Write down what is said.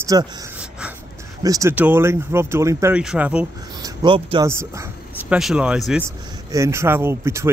Mr. Dorling, Rob Dorling, Berry Travel. Rob specialises in travel